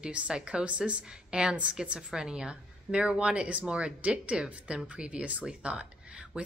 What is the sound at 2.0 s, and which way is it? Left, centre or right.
A woman's voice, centre.